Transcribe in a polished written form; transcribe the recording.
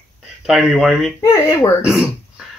Timey-wimey. Yeah, it works.